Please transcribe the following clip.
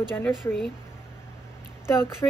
Gender-free. The